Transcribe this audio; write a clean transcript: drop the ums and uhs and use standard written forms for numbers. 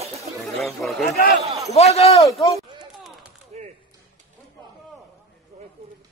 Uwaga! Go!